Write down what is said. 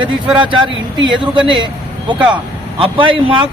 జగదీశ్వరాచారి ఇంటి ఎదురుగానే ఒక అబ్బాయి.